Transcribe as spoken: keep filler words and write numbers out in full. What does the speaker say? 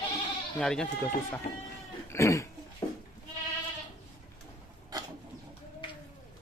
Nyarinya juga susah.